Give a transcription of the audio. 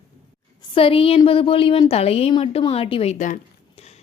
சரி என்பது போல் இவன் தலையை மட்டும் ஆட்டி வைத்தான்.